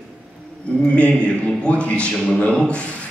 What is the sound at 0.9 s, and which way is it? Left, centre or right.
A man's voice, left.